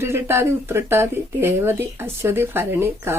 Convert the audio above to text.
Uthrattathi, Revathi, Aswathy, Bharani,